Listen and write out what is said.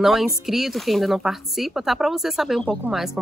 Não é inscrito, que ainda não participa, tá? Para você saber um pouco mais como